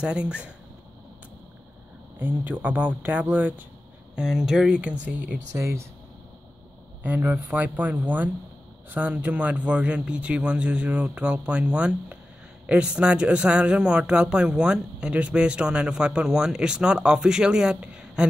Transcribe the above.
Settings, into about tablet, and there you can see it says Android 5.1, CyanogenMod version P3100 12.1. It's not CyanogenMod 12.1 and it's based on Android 5.1. It's not official yet, and